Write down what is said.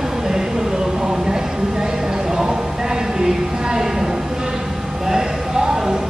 Phương tiện của lực lượng phòng cháy chữa cháy tại chỗ đang triển khai khẩn trương để có đủ.